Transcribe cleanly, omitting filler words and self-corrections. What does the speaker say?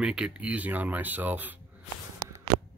Make it easy on myself.